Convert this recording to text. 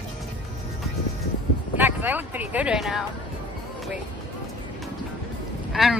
Nah, because I look pretty good right now. Wait. I don't